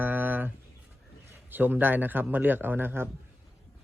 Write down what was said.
ชมได้นะครับ มาเลือกเอานะครับ